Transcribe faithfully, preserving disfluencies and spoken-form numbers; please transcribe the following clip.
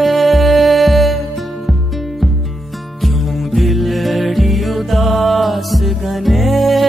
क्यों दिलड़ी उदास गने।